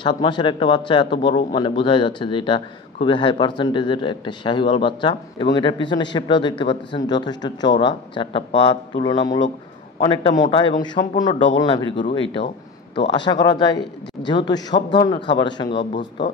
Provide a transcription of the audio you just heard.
7 মাসের একটা বাচ্চা এত বড়, মানে বোঝাই যাচ্ছে যে এটা খুবই হাই পার্সেন্টেজের একটা শাহিওয়াল বাচ্চা। এবং এটার পিছনে শেপটাও দেখতে পাচ্ছেন যথেষ্ট চওড়া, চারটা পা তুলনামূলক অনেকটা মোটা এবং সম্পূর্ণ ডবল নাভির গরু এইটাও। তো আশা করা যায় যেহেতু সব ধরনের খাবারের সঙ্গে অভ্যস্ত।